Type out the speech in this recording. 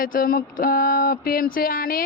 मग PMC आणि.